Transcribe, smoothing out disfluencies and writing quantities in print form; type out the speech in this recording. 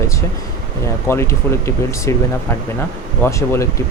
রয়েছে। কোয়ালিটিফুল একটি বেল্ট, ছিঁড়বে না, ফাটবে না, ওয়াশেবল একটি।